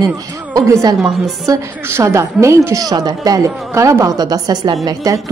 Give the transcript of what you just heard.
O gözəl mahnısı Şuşada, nəinki Şuşada, bəli, Qarabağda da səslənməkdə.